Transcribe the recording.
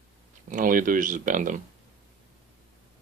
And all you do is just bend them.